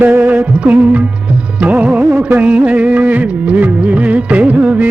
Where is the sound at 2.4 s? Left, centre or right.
Right.